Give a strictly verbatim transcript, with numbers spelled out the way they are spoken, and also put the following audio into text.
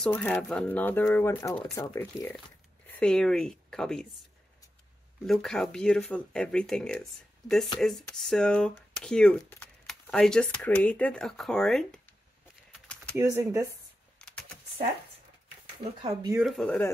Also have another one. Oh, it's over here. Fairy cubbies. Look how beautiful everything is. This is so cute. I just created a card using this set. Look how beautiful it is.